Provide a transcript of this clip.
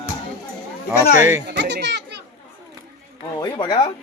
Okay. Oh, iyo baga?